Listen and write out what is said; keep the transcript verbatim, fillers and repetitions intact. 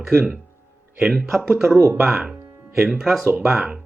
ขึ้น เห็นพระพุทธรูปบ้าง เห็นพระสงฆ์บ้าง